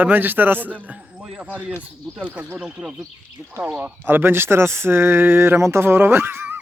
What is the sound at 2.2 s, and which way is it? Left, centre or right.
Speech, right.